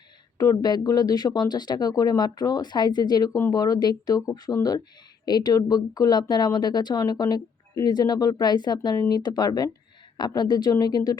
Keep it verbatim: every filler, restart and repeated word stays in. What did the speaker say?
টোট ব্যাগগুলো দুশো পঞ্চাশ টাকা করে মাত্র। সাইজে যেরকম বড়, দেখতেও খুব সুন্দর। এই টোট ব্যাগগুলো আপনারা আমাদের কাছে অনেক অনেক রিজনেবল প্রাইসে আপনারা নিতে পারবেন। আপনাদের জন্য কিন্তু।